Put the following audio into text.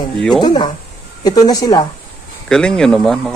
Yun. Ito na. Ito na sila. Galing yun naman.